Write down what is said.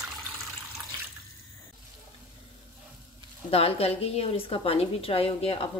दाल गल गई है और इसका पानी भी ड्राई हो गया। अब।